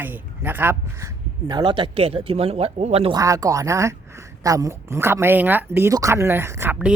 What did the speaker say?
นะครับ เดี๋ยวเราจะเกตที่มันวันตุคาก่อนนะ แต่ผมขับมาเองละดีทุกคันเลยขับดี